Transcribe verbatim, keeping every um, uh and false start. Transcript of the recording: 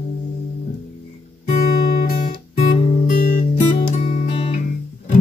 (no speech)